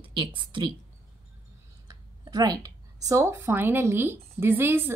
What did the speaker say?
x3. Right. So finally this is